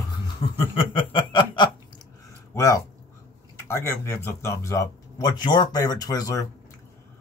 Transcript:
Well, I gave Nibs a thumbs up. What's your favorite Twizzler?